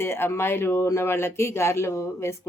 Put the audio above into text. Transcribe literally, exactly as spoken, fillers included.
అమ్మాయిలు ఉన్న వాళ్ళకి గారెలు వేసుకు.